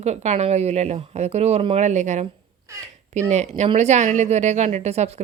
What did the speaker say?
കാണാൻ കഴിയില്ലല്ലോ. അതൊക്കെ ഒരു ഓർമ്മകളല്ലേ കാരണം. പിന്നെ നമ്മൾ ചാനൽ ഇതുവരെ കണ്ടിട്ട് സബ്സ്ക്രൈബ്.